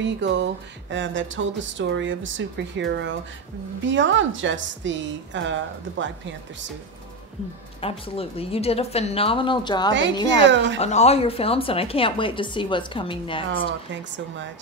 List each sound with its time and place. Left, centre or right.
0.0 s speech: right
7.8 s a woman's voice: left
10.4 s speech: right
10.8 s a woman's voice: left
14.1 s speech: right